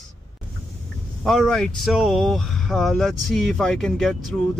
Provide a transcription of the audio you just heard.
All right, so let's see if I can get through.